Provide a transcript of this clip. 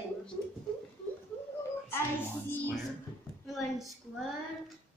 I see one square.